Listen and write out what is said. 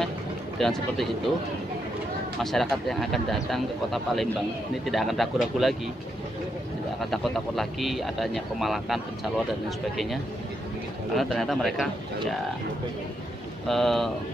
Dengan seperti itu, masyarakat yang akan datang ke Kota Palembang ini tidak akan ragu-ragu lagi, tidak akan takut-takut lagi adanya pemalakan, pencaloan dan lain sebagainya, karena ternyata mereka ya.